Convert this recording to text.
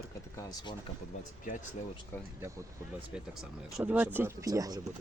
Така свонка по 25, сливочка йде по 25 так само. Якщо По більше брати, це 25. може бути.